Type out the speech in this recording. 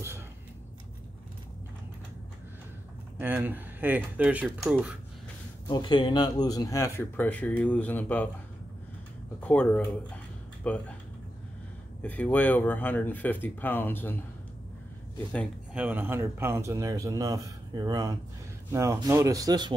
And hey, there's your proof. Okay, you're not losing half your pressure, you're losing about a quarter of it. But if you weigh over 150 pounds and you think having 100 pounds in there is enough, you're wrong. Now, notice this one.